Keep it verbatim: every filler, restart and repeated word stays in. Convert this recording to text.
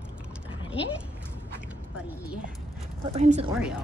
Got it? Buddy. What rhymes with Oreo?